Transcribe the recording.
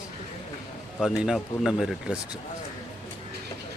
பார்த்தீங்கன்னா பூர்ணமேரு ட்ரஸ்ட்.